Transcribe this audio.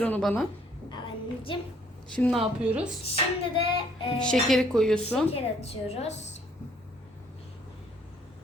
Onu bana. Anneciğim. Şimdi ne yapıyoruz? Şimdi de Şekeri koyuyorsun. Şeker atıyoruz.